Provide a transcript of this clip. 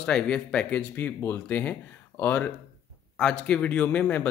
IVF package भी बोलते हैं। और आज के वीडियो में मैं